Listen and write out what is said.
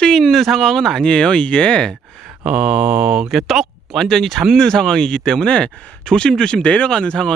있는 상황은 아니에요. 이게 그냥 떡 완전히 잡는 상황이기 때문에 조심조심 내려가는 상황.